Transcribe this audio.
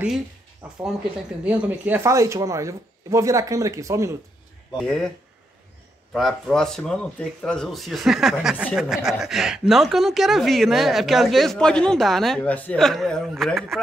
Ali, a forma que ele tá entendendo, como é que é. Fala aí, tio Manuel. Eu vou virar a câmera aqui, só um minuto. Para a próxima eu não ter que trazer o Cícero aqui para me ensinar. Não que eu não queira vir, né? É porque às vezes pode não dar, né? Vai ser, era um grande prazer.